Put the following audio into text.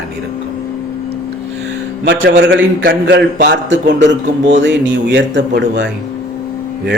இருக்கும். மற்றவர்களின் கண்கள் பார்த்து கொண்டிருக்கும் போது நீ உயர்த்தப்படுவாய்.